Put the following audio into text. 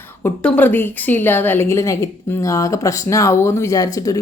ഒട്ടും പ്രതീക്ഷയില്ലാതെ അല്ലെങ്കിൽ ആകെ പ്രശ്നമാവുമോ എന്ന് വിചാരിച്ചിട്ടൊരു.